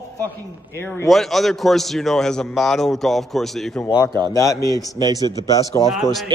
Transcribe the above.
Fucking area. What other course do you know has a model golf course that you can walk on? That makes it the best golf course.